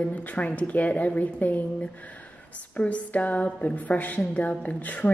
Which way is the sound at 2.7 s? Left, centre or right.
Centre.